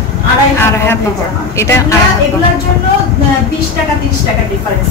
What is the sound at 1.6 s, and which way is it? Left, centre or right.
Speech, centre.